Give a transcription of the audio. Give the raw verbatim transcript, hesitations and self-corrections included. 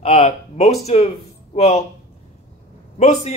Uh, most of, well, most of the